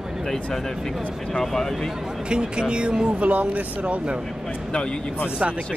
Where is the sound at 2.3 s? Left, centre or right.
Right.